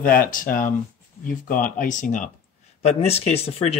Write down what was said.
That you've got icing up. But in this case, the fridge